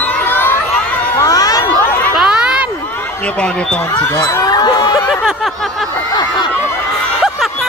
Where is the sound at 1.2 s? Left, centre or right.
Left.